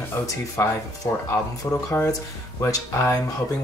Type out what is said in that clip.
OT5 for album photo cards, which I'm hoping